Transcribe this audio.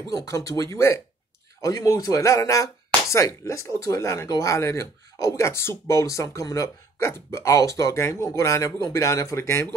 We're going to come to where you at. Oh, you moved to Atlanta now? Say, let's go to Atlanta and go holler at them. Oh, we got the Super Bowl or something coming up. We got the All-Star game. We're going to go down there. We're going to be down there for the game. We're